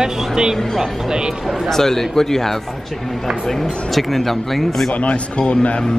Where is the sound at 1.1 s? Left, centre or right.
Right.